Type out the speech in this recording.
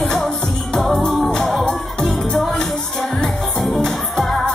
Hoří touhou, nikdo ještě nechce jít spát.